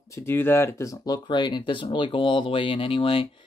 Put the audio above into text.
to do that. It doesn't look right, and it doesn't really go all the way in anyway.